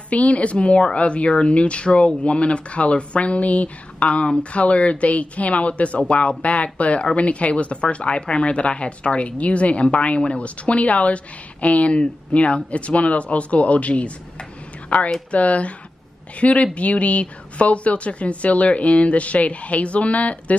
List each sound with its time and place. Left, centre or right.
0.1 s a woman's voice: left